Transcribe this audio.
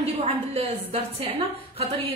نديرو عند الصدر تاعنا خاطر.